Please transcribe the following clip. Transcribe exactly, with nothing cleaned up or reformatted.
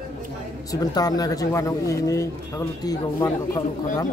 Sebentar na ka jingwan ong i ni hagaluti ko man ko khru khoram.